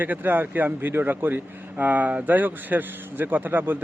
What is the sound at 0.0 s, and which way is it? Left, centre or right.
A man's voice, right.